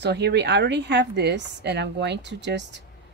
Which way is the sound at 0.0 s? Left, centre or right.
Right.